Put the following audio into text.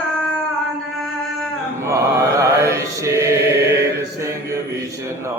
Maharaj Sher Singh Bishnoi.